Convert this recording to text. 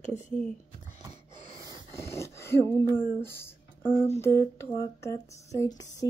Que sí. 1, 2, 1, 2, 3, 4, 5, 6.